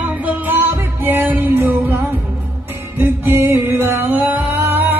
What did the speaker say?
De l'abbé Pierre ni Laura de Guevara.